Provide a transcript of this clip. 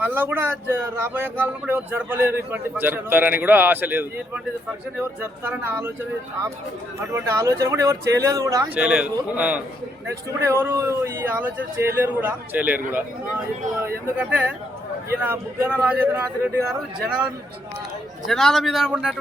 మళ్ళీ కూడా రాబోయే కాలంలో కూడా ఎవరు జరపలేరు ఇటువంటి ఫంక్షన్. జరుపుతారని కూడా ఆశ లేదు. ఇటువంటి ఫంక్షన్ ఎవరు జరుపుతారనే ఆలోచన, అటువంటి ఆలోచన కూడా ఎవరు చేయలేదు కూడా. చేయలేదు. నెక్స్ట్ కూడా ఎవరు ఈ ఆలోచన చేయలేరు కూడా. చేయలేరు కూడా. ఎందుకంటే ఈయన బుగ్గన రాజేంద్రనాథ్ రెడ్డి గారు జనాల మీద ఉన్నటువంటి.